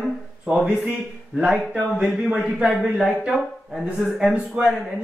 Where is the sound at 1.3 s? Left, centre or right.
Centre.